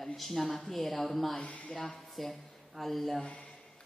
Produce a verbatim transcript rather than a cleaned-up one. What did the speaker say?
Vicina Matera ormai, grazie al